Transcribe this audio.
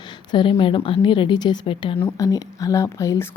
సరే మేడం, అన్నీ రెడీ చేసి పెట్టాను అని అలా ఫైల్స్.